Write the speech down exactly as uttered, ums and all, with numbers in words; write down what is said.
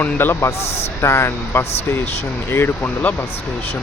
Kondala bus stand, bus station, Yedukondala bus station.